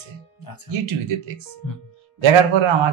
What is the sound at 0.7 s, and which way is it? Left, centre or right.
Speech, right.